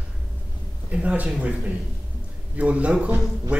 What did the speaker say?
Imagine with me your local